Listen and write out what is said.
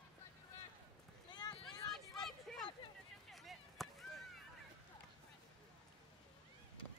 Man, man, be ready for.